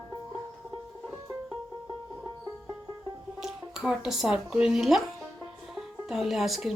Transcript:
খাবারটা সার্ভ করে নিলাম। তাহলে আজকের